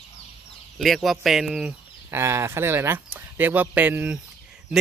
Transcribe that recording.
เรียกว่าเป็น เขาเรียกอะไรนะ เรียกว่าเป็น